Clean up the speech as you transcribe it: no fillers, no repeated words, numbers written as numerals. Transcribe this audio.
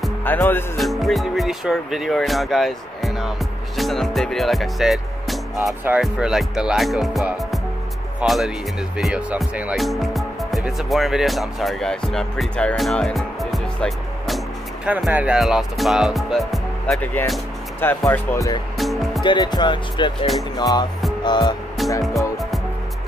I know this is a really, really short video right now, guys, and it's just an update video, like I said. I'm sorry for like the lack of quality in this video. So I'm saying, like, if it's a boring video, I'm sorry, guys. You know, I'm pretty tired right now, and it's just like I'm kind of mad that I lost the files. But like again, Type R spoiler, gutted trunk, stripped everything off, that gold.